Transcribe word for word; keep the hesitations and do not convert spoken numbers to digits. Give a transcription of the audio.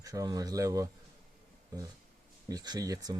Якщо можливо, е, якщо є це.